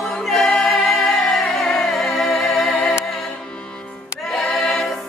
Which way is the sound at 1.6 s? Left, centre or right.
Centre.